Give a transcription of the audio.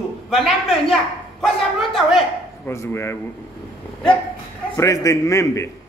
Vanamenya, because I'm not aware. Because we are President M'membe.